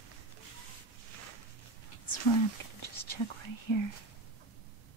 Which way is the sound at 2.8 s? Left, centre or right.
Left.